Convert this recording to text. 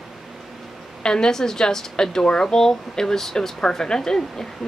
And this is just adorable. It was perfect. I didn't.